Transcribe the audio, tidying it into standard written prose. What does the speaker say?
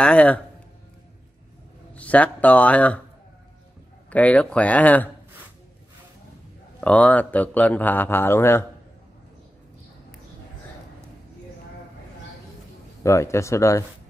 Ha, sát to ha, cây rất khỏe ha. Đó, tượt lên phà phà luôn ha. Rồi cho số đo.